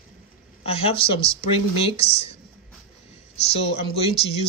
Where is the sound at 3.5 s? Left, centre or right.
Left.